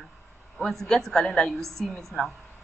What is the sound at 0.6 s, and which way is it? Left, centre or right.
A man's voice, centre.